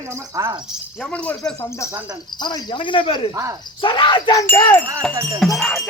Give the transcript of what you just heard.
யமன். யமனுக்கு ஒரு பேர் சண்டன். சண்டன். ஆனா எனக்கு என்ன பேரு? சராசண்டன். சண்டன்.